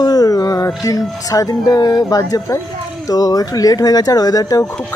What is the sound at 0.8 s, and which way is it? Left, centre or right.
Speech, left.